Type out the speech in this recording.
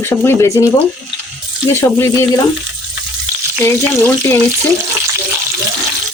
সবগুলি ভেজে নিব। দিয়ে সবগুলি দিয়ে দিলাম। এই যে আমি উল্টিয়ে নিচ্ছি।